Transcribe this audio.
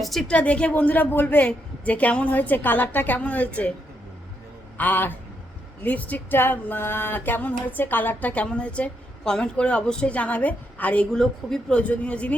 লিপস্টিকটা দেখে বন্ধুরা বলবে যে কেমন হয়েছে, কালারটা কেমন হয়েছে, আর লিপস্টিকটা কেমন হয়েছে, কালারটা কেমন হয়েছে কমেন্ট করে অবশ্যই জানাবে। আর এগুলো খুবই প্রয়োজনীয় জিনিস।